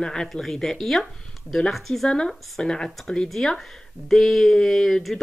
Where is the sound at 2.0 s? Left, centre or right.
Centre.